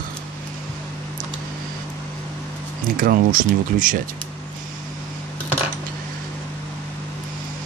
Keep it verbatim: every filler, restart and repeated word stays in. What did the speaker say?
Экран лучше не выключать.